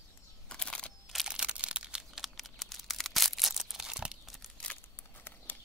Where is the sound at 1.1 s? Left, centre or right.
Centre.